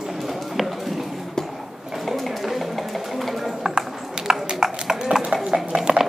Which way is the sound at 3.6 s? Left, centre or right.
Centre.